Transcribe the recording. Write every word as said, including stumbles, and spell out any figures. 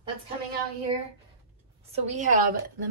that's coming out here. So we have the